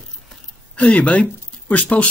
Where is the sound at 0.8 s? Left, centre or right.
Left.